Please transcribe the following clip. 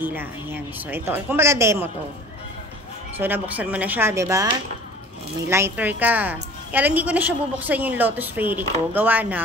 Ayan. So, ito, kumbaga demo to. So, nabuksan mo na siya, 'di ba? O, may lighter ka. Kaya hindi ko na siya bubuksan yung Lotus Fairy ko. Gawa na.